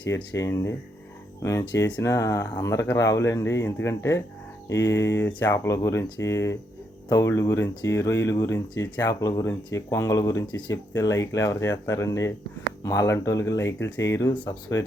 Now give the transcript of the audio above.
Share చేయండి. మేము చేసిన అందరికి రావులేండి. ఎందుకంటే ఈ చేపల గురించి, తౌళ్ళ గురించి, రొయ్యల గురించి, చేపల గురించి, కొంగల గురించి చెప్తే లైక్లు ఎవరు చేస్తారండి? మాలాంటి వాళ్ళకి లైకులు చేయరు, సబ్స్క్రైబ్.